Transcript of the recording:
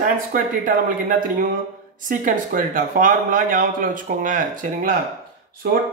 Tan square theta நம்மளுக்கு என்ன தெரியும்? Secant square theta. Formula ஞாபகத்தில் வச்சுக்கோங்க, சரிங்களா? ஸோ